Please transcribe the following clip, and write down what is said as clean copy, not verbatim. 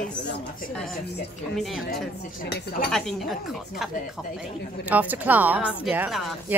Coming out to having a cup of coffee. After class, After class.